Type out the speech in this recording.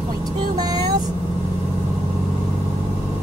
0.2 miles.